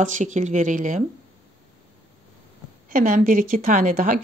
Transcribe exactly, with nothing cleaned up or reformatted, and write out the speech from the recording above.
Şekil verelim. Hemen bir iki tane daha.